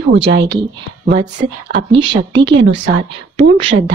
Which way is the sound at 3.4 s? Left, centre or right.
Centre.